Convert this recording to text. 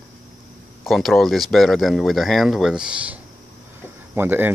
Control this better than with the hand. When the engine.